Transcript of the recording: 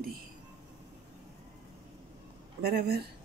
બરાબર.